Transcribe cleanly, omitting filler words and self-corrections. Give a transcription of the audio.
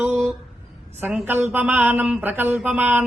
సంకల్పమానం ప్రకల్పమానం.